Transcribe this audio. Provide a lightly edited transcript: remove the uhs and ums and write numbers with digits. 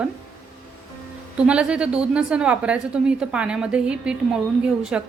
तुम्हाला जर इथं दूध नसेल वापरायचं, तुम्ही इथं पाण्यामध्येही पीठ मळून घेऊ शकता.